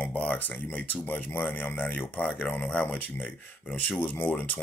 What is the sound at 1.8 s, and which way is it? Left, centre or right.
Speech, left.